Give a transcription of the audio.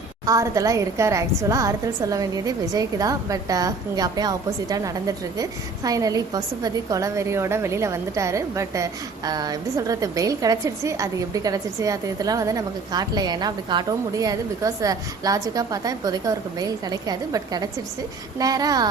ஆறுதலாக இருக்கார். ஆக்சுவலாக ஆறுதல் சொல்ல வேண்டியது விஜய்க்கு தான். பட் இங்கே அப்படியே ஆப்போசிட்டாக நடந்துட்டுருக்கு. ஃபைனலி பசுபதி கொலவெறியோட வெளியில் வந்துட்டார். பட் எப்படி சொல்கிறது, பெயில் கிடச்சிருச்சு. அது எப்படி கிடச்சிருச்சு அது இதெல்லாம் வந்து நமக்கு காட்டல. ஏன்னா அப்படி காட்டவும் முடியாது. Because லாஜிக்காக பார்த்தா இப்போதைக்கு அவருக்கு பெயில் கிடைக்காது. பட் கிடச்சிருச்சு. நேராக.